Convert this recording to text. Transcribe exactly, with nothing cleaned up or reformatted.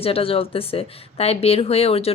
যেটা জ্বলতেছে, তাই বের হয়ে ওর জন্য।